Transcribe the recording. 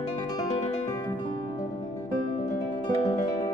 (no speech)